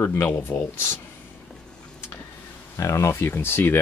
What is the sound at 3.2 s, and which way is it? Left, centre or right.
Speech, left.